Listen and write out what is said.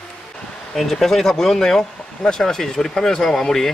네, 이제 배선이 다 모였네요. 하나씩 하나씩 이제 조립하면서 마무리.